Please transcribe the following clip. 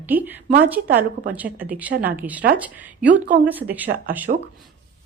ಮಾಜಿ ತಾಲೂಕು ಪಂಚಾಯತ್ ಅಧ್ಯಕ್ಷ ನಾಗೇಶ್ ರಾಜ್, ಯೂತ್ ಕಾಂಗ್ರೆಸ್ ಅಧ್ಯಕ್ಷ ಅಶೋಕ್.